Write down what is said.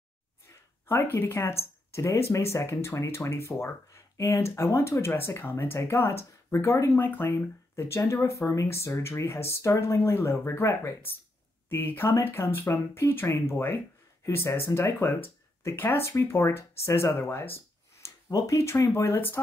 Hi, kitty cats. Today is May 2nd, 2024, and I want to address a comment I got regarding my claim that gender-affirming surgery has startlingly low regret rates. The comment comes from P-Train Boy, who says, and I quote, "The Cass report says otherwise." Well, P-Train Boy, let's talk.